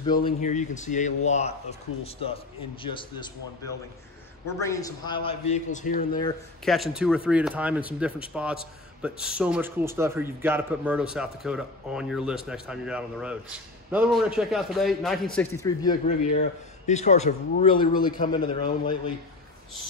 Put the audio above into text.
Building here, you can see a lot of cool stuff in just this one building. We're bringing some highlight vehicles here and there, catching two or three at a time in some different spots, but so much cool stuff here. You've got to put Murdo, South Dakota on your list next time you're out on the road. Another one we're gonna check out today, 1963 Buick Riviera. These cars have really, really come into their own lately.